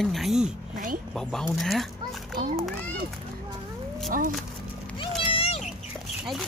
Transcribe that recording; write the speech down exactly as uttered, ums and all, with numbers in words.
นั่นไง ไหน เบาๆนะ อ๋อ อ๋อ ไหนพี่